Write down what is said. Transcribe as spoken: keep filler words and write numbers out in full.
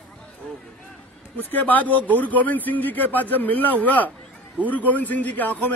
उसके बाद वो गुरु गोविंद सिंह जी के पास जब मिलना हुआ, गुरु गोविंद सिंह जी की आंखों में।